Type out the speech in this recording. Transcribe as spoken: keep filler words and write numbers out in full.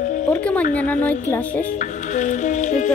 Porque mañana no hay clases.